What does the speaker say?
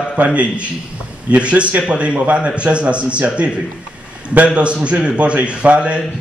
Pamięci i wszystkie podejmowane przez nas inicjatywy będą służyły Bożej chwale.